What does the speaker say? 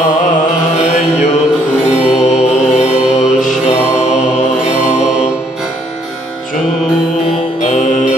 有多少？主恩。